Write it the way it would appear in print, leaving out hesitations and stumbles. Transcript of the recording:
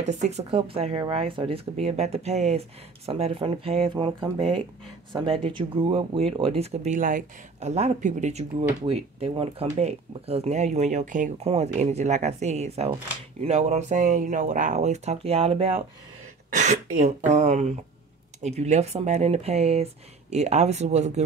The Six of Cups out here, right? So this could be about the past. Somebody from the past want to come back. Somebody that you grew up with, or this could be like a lot of people that you grew up with. They want to come back because now you in your King of Coins energy, like I said. So you know what I'm saying? You know what I always talk to y'all about? If you left somebody in the past, it obviously was a good